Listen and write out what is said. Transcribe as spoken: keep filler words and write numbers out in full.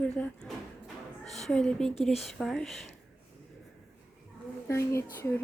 Burada şöyle bir giriş var. Buradan geçiyoruz.